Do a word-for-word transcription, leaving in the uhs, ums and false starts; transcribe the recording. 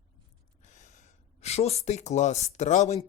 Шостий клас, травень.